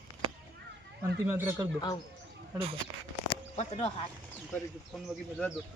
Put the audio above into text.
અંતિમ યાત્રા કરી દો. આવ. હેડો તો. પતરો હાથ. ફોન વગી મેળવા દો.